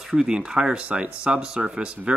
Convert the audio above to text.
Through the entire site, subsurface, very